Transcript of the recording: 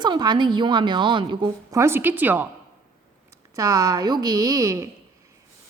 반응 이용하면 이거 구할 수 있겠지요? 자, 여기.